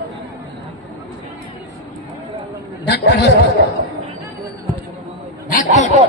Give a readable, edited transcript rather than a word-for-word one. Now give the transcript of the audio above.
Doctor Hasan, doctor.